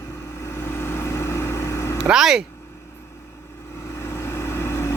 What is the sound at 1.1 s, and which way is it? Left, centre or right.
Vehicle, left.